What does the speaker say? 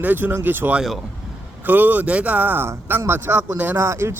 내주는 게 좋아요. 그 내가 딱 맞춰갖고 내나.